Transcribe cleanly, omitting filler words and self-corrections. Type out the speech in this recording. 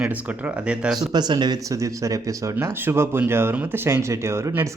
ನಡೆಸ್ಕೊಟ್ರು, ಅದೇ ಥರ super Sunday with Sudeep sir ಎಪಿಸೋಡ್ನ ಶುಭ ಪೂಂಜಾ ಅವರು ಮತ್ತು ಶೈನ್ ಶೆಟ್ಟಿ ಅವರು.